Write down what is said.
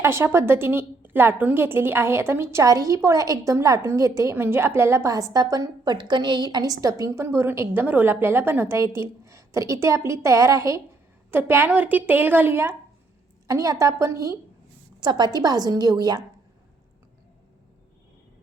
अशा पद्धतीने लाटून घेतलेली आहे. आता मी चारही पोळ्या एकदम लाटून घेते, म्हणजे आपल्याला भाजता पण पटकन येईल आणि स्टफिंग पण भरून एकदम रोल आपल्याला बनवता येतील. तर इथे आपली तयार आहे. तर पॅनवरती तेल घालूया आणि आता आपण ही चपाती भाजून घेऊया.